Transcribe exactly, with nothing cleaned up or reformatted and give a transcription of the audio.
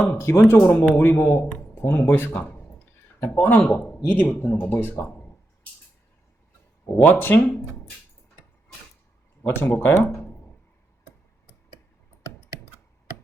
기본적으로 뭐 우리 뭐 보는 거 뭐 있을까? 그냥 뻔한 거, ed 붙는 거 뭐 있을까? Watching, watching 볼까요?